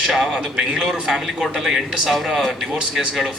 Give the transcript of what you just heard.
ಅದು Bengaluru family ಕೋರ್ಟಲ್ಲೇ 8,000 divorce ಕೇಸ್ಗಳು.